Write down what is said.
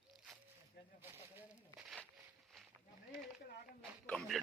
Complete.